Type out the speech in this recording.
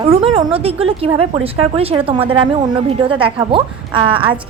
রুমের অন্য দিকগুলো কীভাবে পরিষ্কার করি সেটা তোমাদের আমি অন্য ভিডিওতে দেখাবো। আজকে।